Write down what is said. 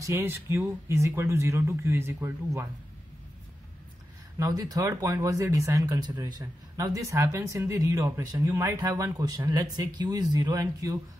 Change Q is equal to 0 to Q is equal to 1. Now the third point was the design consideration. Now this happens in the read operation. You might have one question. Let's say Q is 0 and Q